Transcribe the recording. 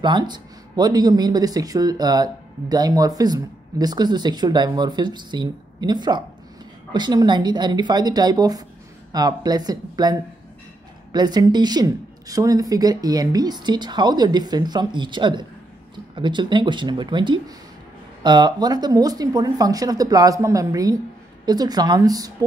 Plants. What do you mean by the sexual dimorphism? Discuss the sexual dimorphism seen in a frog. Question number 19. Identify the type of placentation shown in the figure A and B. State how they are different from each other. आगे चलते हैं question number 20. One of the most important function of the plasma membrane is the transport.